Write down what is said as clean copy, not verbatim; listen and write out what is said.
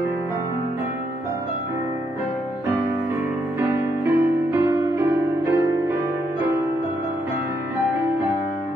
(no speech)